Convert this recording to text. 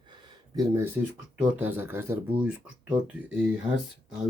1 MS 144 Hz arkadaşlar. Bu 144 Hz daha.